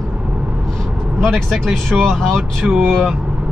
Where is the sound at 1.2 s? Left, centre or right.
Centre.